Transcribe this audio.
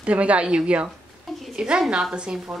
Then we got Yu-Gi-Oh! Is that not the same photo?